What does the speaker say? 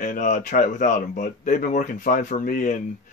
and try it without them. But they've been working fine for me, and